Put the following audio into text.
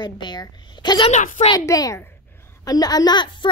Fredbear. Because I'm not Fredbear. I'm not.